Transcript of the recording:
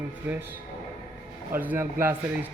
Fresh, original গ্লাসের।